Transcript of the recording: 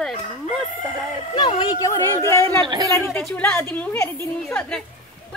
Hermosa. No, y que ahora es el día de la chulada de mujeres, de nosotras.